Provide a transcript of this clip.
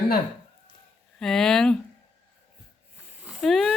นั่น แหง